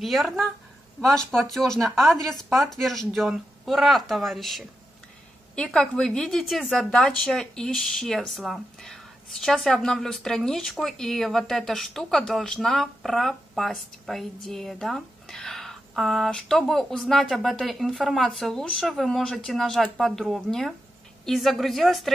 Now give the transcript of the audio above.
Верно, ваш платежный адрес подтвержден. Ура, товарищи! И, как вы видите, задача исчезла. Сейчас я обновлю страничку, и вот эта штука должна пропасть, по идее, да? Чтобы узнать об этой информации лучше, вы можете нажать «Подробнее». И загрузилась